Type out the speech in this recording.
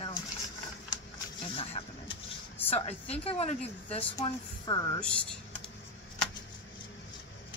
No, it's not happening. So I think I want to do this one first.